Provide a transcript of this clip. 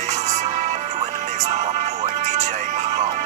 You in the mix with my boy DJ Mimo.